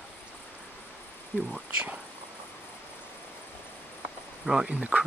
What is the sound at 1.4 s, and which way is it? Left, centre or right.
Speech, right.